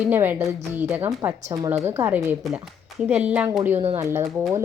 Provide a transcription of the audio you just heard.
പിന്നെ വേണ്ടത് ജീരകം, പച്ചമുളക്, കറിവേപ്പില. ഇതെല്ലാം കൂടി ഒന്ന് നല്ലതുപോലെ.